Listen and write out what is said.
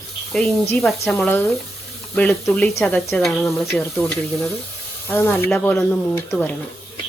ഇഞ്ചി, പച്ചമുളക്, വെളുത്തുള്ളി ചതച്ചതാണ് നമ്മൾ ചേർത്ത് കൊടുത്തിരിക്കുന്നത്. അത് നല്ലപോലെ ഒന്ന് മൂത്ത് വരണം.